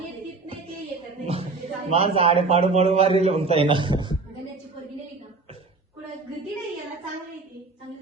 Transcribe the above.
येत नाही ते येत नाही. माणसं आडे पाडू पाडू मारले म्हणताय ना. गण्याची पोरगी नेली का? कुठं घरी नाही याला चांगलं आहे ते. चांगली.